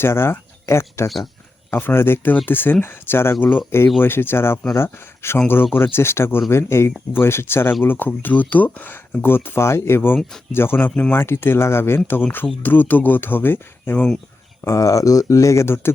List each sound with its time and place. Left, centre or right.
0.0 s speech: left
14.6 s speech: left